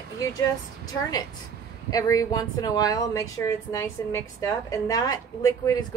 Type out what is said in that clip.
You just turn it every once in a while, make sure it's nice and mixed up, and that liquid is